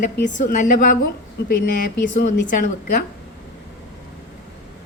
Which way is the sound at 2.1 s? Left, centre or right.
Left.